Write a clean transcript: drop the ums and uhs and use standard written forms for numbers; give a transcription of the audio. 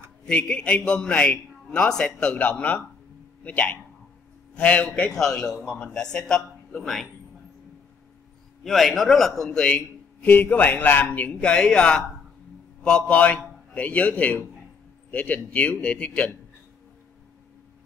Thì cái album này nó sẽ tự động nó chạy theo cái thời lượng mà mình đã set up lúc nãy. Như vậy nó rất là thuận tiện khi các bạn làm những cái PowerPoint để giới thiệu, để trình chiếu, để thuyết trình.